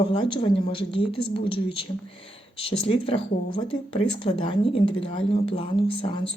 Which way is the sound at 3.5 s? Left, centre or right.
Centre.